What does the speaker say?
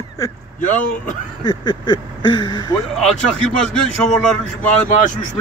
Ya o alçak Yılmaz ne şoförlerin maaşı 3.